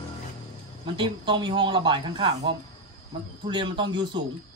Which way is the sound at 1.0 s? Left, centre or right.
Centre.